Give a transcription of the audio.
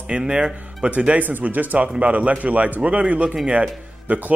In there. But today, since we're just talking about electrolytes, we're going to be looking at the